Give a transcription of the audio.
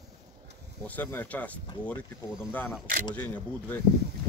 Posebna je čast govoriti povodom Dana oslobođenja Budve i